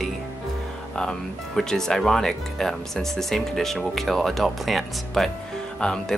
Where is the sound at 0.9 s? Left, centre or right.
Centre.